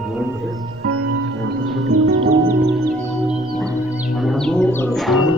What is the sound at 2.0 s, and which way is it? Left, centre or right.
Music, right.